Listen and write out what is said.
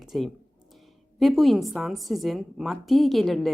Ve bu insan sizin maddi gelirlerinizi